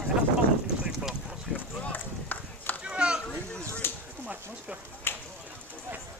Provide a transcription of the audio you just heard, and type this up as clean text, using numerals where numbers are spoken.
How tall is Usain Bolt? Let's go. Come on, let's go.